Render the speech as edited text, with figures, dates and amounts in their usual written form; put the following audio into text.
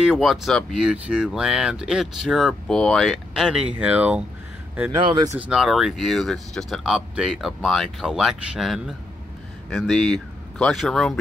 What's up, YouTube land? It's your boy, Eddie Hill. And no, this is not a review. This is just an update of my collection. In the collection room.